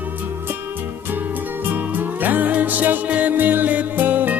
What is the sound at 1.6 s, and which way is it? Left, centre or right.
Music, right.